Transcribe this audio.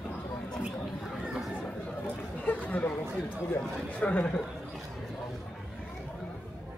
Trop bien.